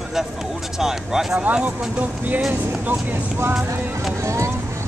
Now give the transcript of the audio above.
Left foot all the time, right foot, left Trabajo con dos pies, toque suave, balón.